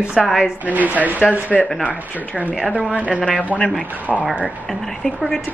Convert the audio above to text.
Size, the new size does fit, but now I have to return the other one. And then I have one in my car, and then I think we're good to